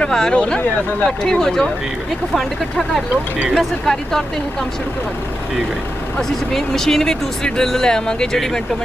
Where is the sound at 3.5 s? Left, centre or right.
Centre.